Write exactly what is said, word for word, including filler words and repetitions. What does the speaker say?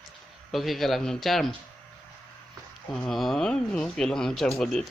Okay ka lang ng charm. Ah, okay lang ang charm ko dito.